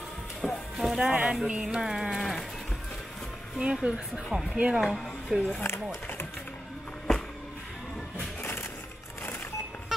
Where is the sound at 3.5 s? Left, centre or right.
Centre.